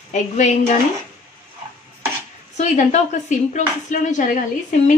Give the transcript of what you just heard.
Egg వేయంగానే. So ఇదంతా ఒక SIM ప్రాసెస్లోనే జరగాలి. సిమ్.